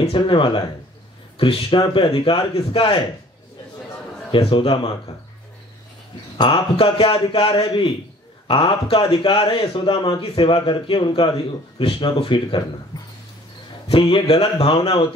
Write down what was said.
चलने वाला है। कृष्णा पे अधिकार किसका है? यशोदा माँ का। आपका क्या अधिकार है भी? आपका अधिकार है यशोदा माँ की सेवा करके उनका कृष्णा को फीड करना। ये गलत भावना होती।